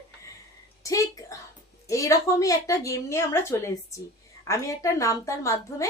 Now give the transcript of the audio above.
ঠিক এইরকমই একটা গেম নিয়ে আমরা চলে এসেছি। আমি একটা নামতার মাধ্যমে।